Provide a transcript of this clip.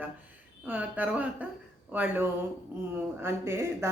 తర్వాత వాళ్ళు అంటే.